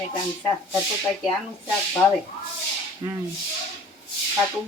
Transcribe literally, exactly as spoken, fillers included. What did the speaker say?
શાક તાર પપ્પા કે આનું શાક ભાવે. હમ. ખાટું.